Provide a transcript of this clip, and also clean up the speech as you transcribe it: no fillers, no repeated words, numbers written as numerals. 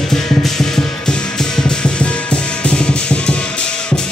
(no speech)